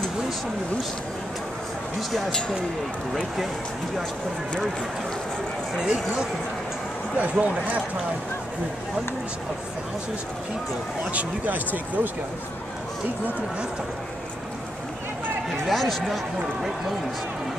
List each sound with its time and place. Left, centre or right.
2.0 s speech: centre
5.8 s speech: centre
7.2 s speech: right
11.1 s speech: right
15.6 s speech: centre